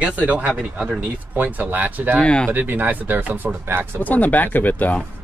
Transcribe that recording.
Guess they don't have any underneath point to latch it at, but it'd be nice if there was some sort of back support. What's on the back of it, though?